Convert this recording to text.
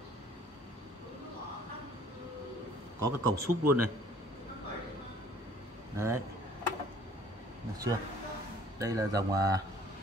Có cái cổng súp luôn này. Đấy. Được chưa? Đây là dòng.